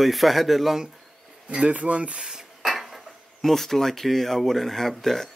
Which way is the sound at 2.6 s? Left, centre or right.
Centre.